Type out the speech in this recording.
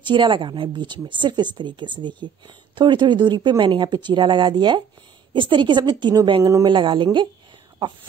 चीरा लगाना है बीच में, सिर्फ इस तरीके से। देखिए थोड़ी थोड़ी दूरी पे मैंने यहाँ पे चीरा लगा दिया है। इस तरीके से अपने तीनों बैंगनों में लगा लेंगे। और